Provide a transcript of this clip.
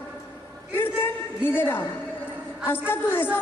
Irten bidera. Askatu dezagun.